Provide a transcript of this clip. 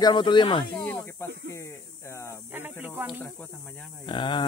Quedarme otro día más. Sí, lo que pasa es que voy a hacer otras cosas mañana. Ah.